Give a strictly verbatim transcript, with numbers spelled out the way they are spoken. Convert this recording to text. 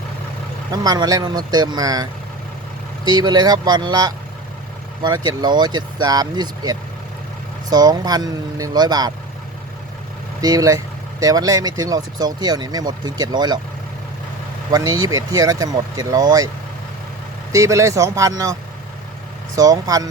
น้ำมันวันแรกน้องนนท์เติมมา ตีไปเลยครับวันละ วันละเจ็ดร้อยเจ็ดสามยี่สิบเอ็ด สองพันหนึ่งร้อยบาท ตีไปเลย แต่วันแรกไม่ถึงหรอกสิบสองเที่ยวนี่ไม่หมดถึงเจ็ดร้อยหรอก วันนี้ยี่สิบเอ็ดเที่ยวน่าจะหมดเจ็ดร้อย ตีไปเลยสองพันเนาะ สองพัน